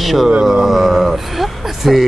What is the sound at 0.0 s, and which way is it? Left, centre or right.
Speech, centre.